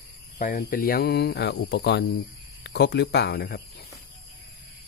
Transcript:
ไฟมันไปเลี้ยงอุปกรณ์ครบหรือเปล่านะครับ